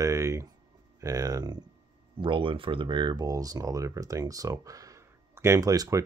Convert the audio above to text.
and rolling for the variables and all the different things. So gameplay's quick.